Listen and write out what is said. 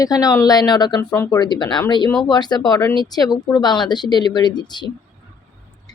এখানে অনলাইনে order confirm করে দিবেন। আমরা imo WhatsApp order নিচ্ছি এবং পুরো বাংলাদেশে ডেলিভারি দিচ্ছি।